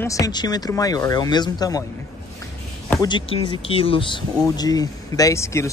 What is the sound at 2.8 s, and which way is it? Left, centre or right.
Speech, centre.